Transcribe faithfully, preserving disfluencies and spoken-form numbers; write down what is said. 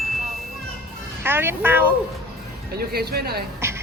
คารินเป่า ยูเคช่วยหน่อย